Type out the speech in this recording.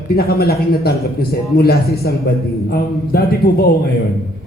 Pinakamalaking natanggap niyo mula sa isang bading. Dati po ba o ngayon?